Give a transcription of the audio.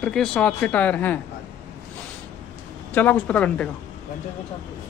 के साथ के टायर हैं। चला कुछ पता घंटे का? घंटे को।